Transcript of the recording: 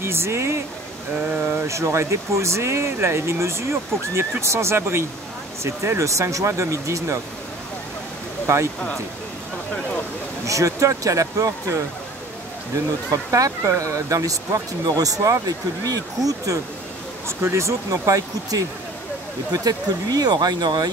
J'aurais déposé les mesures pour qu'il n'y ait plus de sans-abri. C'était le 5 juin 2019. Pas écouté. Je toque à la porte de notre pape dans l'espoir qu'il me reçoive et que lui écoute ce que les autres n'ont pas écouté. Et peut-être que lui aura une oreille.